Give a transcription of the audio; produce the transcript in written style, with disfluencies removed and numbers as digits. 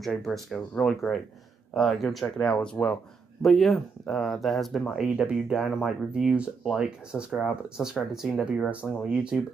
Jay Briscoe. Really great. Go check it out as well. But yeah, that has been my AEW Dynamite reviews. Like, subscribe to TNW Wrestling on YouTube.